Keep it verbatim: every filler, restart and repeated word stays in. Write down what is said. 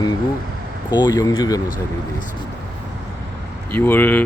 구 고영주 변호사 이렇게 되어 있습니다. 이월.